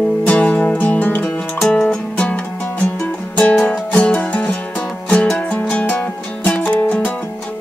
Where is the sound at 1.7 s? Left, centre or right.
Centre.